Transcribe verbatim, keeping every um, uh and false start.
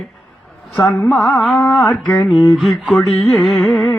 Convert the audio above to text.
சன்மார்க்க நீதி கொடியே.